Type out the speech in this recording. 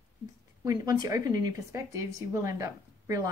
Once you open to new perspectives, you will end up realizing